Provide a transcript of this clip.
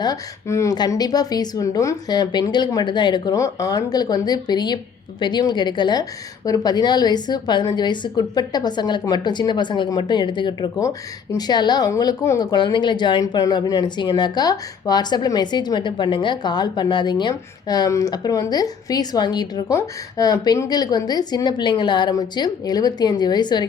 கண்டிப்பாக ஃபீஸ் உண்டும். பெண்களுக்கு மட்டும்தான் எடுக்கிறோம். ஆண்களுக்கு வந்து பெரியவங்களுக்கு எடுக்கலை. ஒரு 14 வயசு 15 வயசுக்கு உட்பட்ட பசங்களுக்கு மட்டும், சின்ன பசங்களுக்கு மட்டும் எடுத்துக்கிட்டு இருக்கோம். இன்ஷா அல்லாஹ் உங்களுக்கும் உங்கள் குழந்தைங்களை ஜாயின் பண்ணணும் அப்படின்னு நினச்சிங்கனாக்கா வாட்ஸ்அப்பில் மெசேஜ் மட்டும் பண்ணுங்கள், கால் பண்ணாதீங்க. அப்புறம் வந்து ஃபீஸ் வாங்கிட்டு இருக்கோம். பெண்களுக்கு வந்து சின்ன பிள்ளைங்களை ஆரம்பித்து 75 வயசு வரைக்கும்.